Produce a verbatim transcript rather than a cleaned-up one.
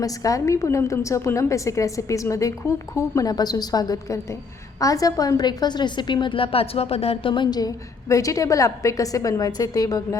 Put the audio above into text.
नमस्कार, मी पूनम तुमचं पूनम बेसिक रेसिपीजमध्ये खूप खूप मनापासून स्वागत करते. आज आपण ब्रेकफास्ट रेसिपीमधला पाचवा पदार्थ म्हणजे व्हेजिटेबल आप्पे कसे बनवायचे ते बघणार.